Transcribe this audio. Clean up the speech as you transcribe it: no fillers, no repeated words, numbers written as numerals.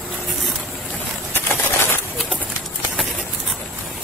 (no speech)